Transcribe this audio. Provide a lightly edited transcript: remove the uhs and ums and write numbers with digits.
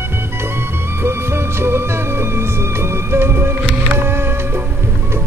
Confront your enemies, avoid them when you can.